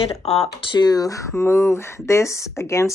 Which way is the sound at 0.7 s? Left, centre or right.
Left.